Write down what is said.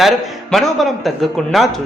మనోబలం తగ్గకుండా.